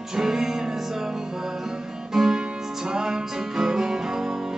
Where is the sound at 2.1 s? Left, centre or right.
Centre.